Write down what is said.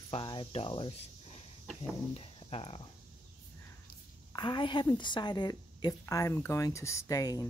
$5. And I haven't decided if I'm going to stain.